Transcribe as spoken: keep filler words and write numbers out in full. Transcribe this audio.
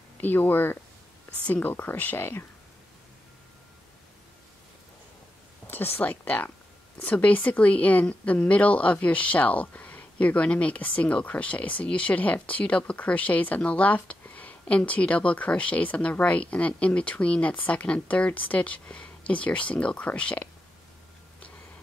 Your single crochet, just like that. So basically in the middle of your shell, you're going to make a single crochet. So you should have two double crochets on the left and two double crochets on the right, and then in between that second and third stitch is your single crochet.